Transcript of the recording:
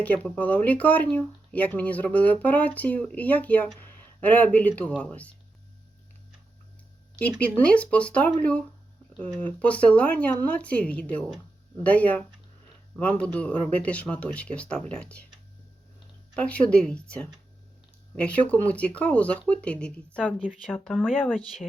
Як я попала в лікарню, як мені зробили операцію і як я реабілітувалася. І під низ поставлю посилання на ці відео, де я вам буду робити шматочки вставляти. Так що дивіться. Якщо кому цікаво, заходьте і дивіться. Так, дівчата, моя вечеря.